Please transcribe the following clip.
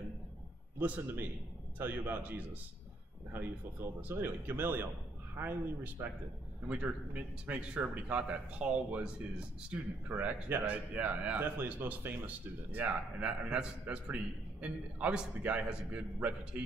listen to me tell you about Jesus and how you fulfill this. So anyway, Gamaliel, highly respected. And to make sure everybody caught that, Paul was his student, correct? Yes. Right? Yeah. Definitely his most famous student. Yeah, and that, I mean, that's pretty, and obviously the guy has a good reputation.